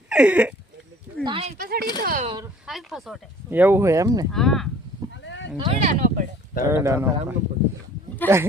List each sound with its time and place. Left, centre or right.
0.1 s speech: centre
1.2 s a sound: right
1.5 s speech: right
2.6 s speech: centre
4.3 s speech: centre
5.2 s a sound: left
5.5 s speech: right
6.7 s speech: centre
8.2 s a sound: centre